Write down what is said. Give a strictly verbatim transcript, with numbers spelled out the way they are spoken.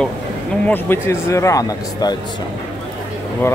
Ну, может быть, из Ирана, кстати. В